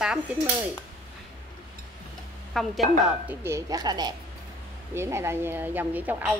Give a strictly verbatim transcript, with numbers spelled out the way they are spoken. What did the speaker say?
Tám chín mươi không chín một, chiếc dĩa rất là đẹp. Dĩa này là dòng dĩa châu Âu.